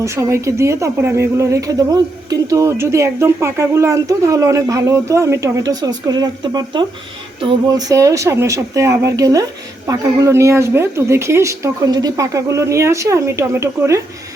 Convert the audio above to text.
সবাইকে দিয়ে তারপরে আমি এগুলো রেখে দেবো। কিন্তু যদি একদম পাকাগুলো আনতো তাহলে অনেক ভালো হতো, আমি টমেটো সস করে রাখতে পারতাম। তো বলছে সামনের সপ্তাহে আবার গেলে পাকাগুলো নিয়ে আসবে। তো দেখি তখন যদি পাকাগুলো নিয়ে আসে আমি টমেটো করে।